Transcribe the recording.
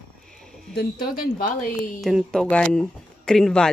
Dontogan Valley. Dontogan Green Valley.